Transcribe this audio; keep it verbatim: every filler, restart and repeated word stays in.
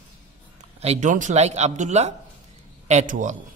I don't like Abdullah at all.